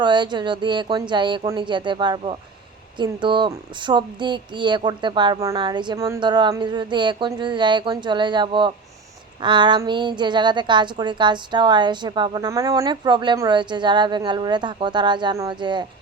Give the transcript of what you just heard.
রয়েছে, যদি এখন যাই এখনই যেতে পারবো, কিন্তু সব দিক ইয়ে করতে পারবো না। আর যেমন ধরো আমি যদি এখন যদি যাই এখন চলে যাব, আর আমি যে জায়গাতে কাজ করি কাজটাও আর এসে পাবো না, মানে অনেক প্রবলেম রয়েছে। যারা বেঙ্গালুরুতে থাকো তারা জানো যে।